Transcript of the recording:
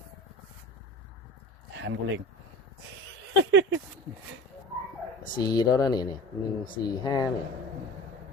หันกูเล็ง สี่แล้วนะเนี่ย 145เนี่ย